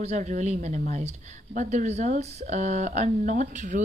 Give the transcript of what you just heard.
Are really minimized, but the results are not.